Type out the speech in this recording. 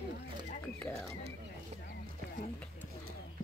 Good girl.